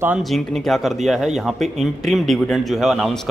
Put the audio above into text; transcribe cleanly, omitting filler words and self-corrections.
Hindustan zinc ने क्या कर दिया है, यहाँ पे इंटरिम डिविडेंड जो है अनाउंस।